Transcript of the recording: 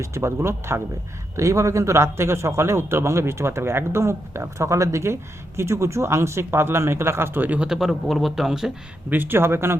বৃষ্টিপাতগুলো থাকবে। তো এইভাবে কিন্তু রাত থেকে সকালে উত্তরবঙ্গে বৃষ্টিপাত থাকবে। একদম সকালের দিকে কিছু কিছু আংশিক পাতলা মেঘলা আকাশ তৈরি হতে পারে উপকূলবর্তী অংশে। বৃষ্টি হবে কেন?